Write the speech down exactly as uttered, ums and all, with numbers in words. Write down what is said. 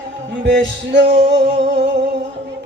Vishnu.